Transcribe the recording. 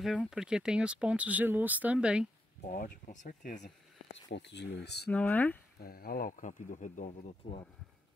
Viu? Porque tem os pontos de luz também. Pode, com certeza. Os pontos de luz. Não é? É, olha lá o campo do Redondo do outro lado.